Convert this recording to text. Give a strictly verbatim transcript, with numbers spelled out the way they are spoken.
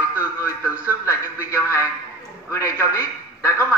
Từ người tự xưng là nhân viên giao hàng. Người này cho biết đã có mặt.